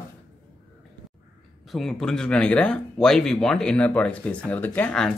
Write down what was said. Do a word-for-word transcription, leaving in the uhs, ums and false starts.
So உங்களுக்கு புரிஞ்சிருக்குன்னு நினைக்கிறேன், why we want inner product ஸ்பேஸுங்கிறதுக்கு answer.